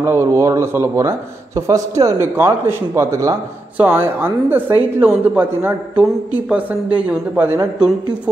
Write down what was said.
ஒரு ஓவராலாக சொல்ல போகிறேன். ஸோ ஃபஸ்ட்டு அதனுடைய கால்குலேஷன் பார்த்துக்கலாம். ஸோ அந்த சைட்டில் வந்து பார்த்தீங்கன்னா 20% வந்து பார்த்தீங்கன்னா 24.